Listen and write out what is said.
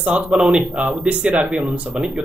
सहज बनाउने उद्देश्य राख्दै हुनुहुन्छ भने यो।